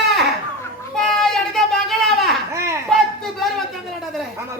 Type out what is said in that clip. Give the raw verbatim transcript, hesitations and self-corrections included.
பா, எனக்கு பங்களாவா? பத்து பேர் வந்தாங்களாடா அதுல. ஆமா.